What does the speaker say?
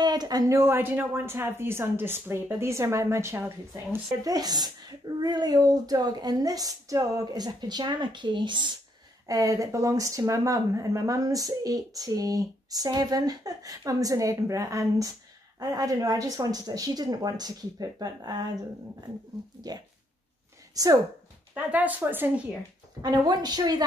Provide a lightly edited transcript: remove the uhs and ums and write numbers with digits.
And no, I do not want to have these on display, but these are my childhood things. This really old dog, and this dog is a pyjama case that belongs to my mum, and my mum's 87. Mum's in Edinburgh, and I don't know, I just wanted to, she didn't want to keep it, but yeah. So that's what's in here. And I won't show you that.